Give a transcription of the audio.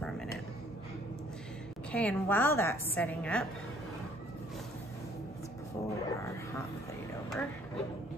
For a minute. Okay, and while that's setting up, let's pull our hot plate over.